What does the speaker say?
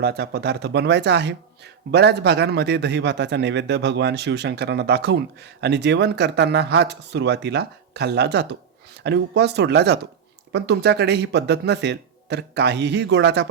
गोडाचा पदार्थ बनवायचा आहे. बऱ्याच भागांमध्ये दही भाताचा नैवेद्य भगवान शिवशंकरांना दाखवून आणि जेवण करताना हाच सुरुवातीला खाल्ला जातो आणि उपवास सोडला जातो. पण तुमच्याकडे ही पद्धत नसेल तर काहीही गोडाचा